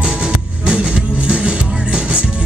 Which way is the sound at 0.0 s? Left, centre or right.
Right.